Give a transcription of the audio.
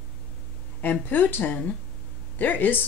And Putin, there is